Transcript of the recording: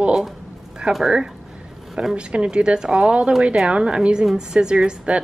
Cover, but I'm just going to do this all the way down. I'm using scissors that